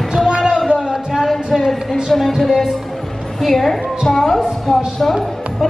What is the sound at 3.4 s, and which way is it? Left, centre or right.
A woman's voice, centre.